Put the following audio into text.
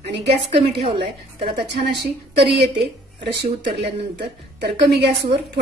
आणि गॅस कमी ठेवलाय. तर आता छान अशी तरी येते रशी उतरल्यानंतर. तर कमी गॅसवर.